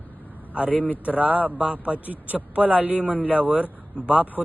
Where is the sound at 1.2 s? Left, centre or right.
Right.